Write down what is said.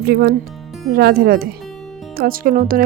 Everyone, Radhe Radhe. তো আজকে নতুন।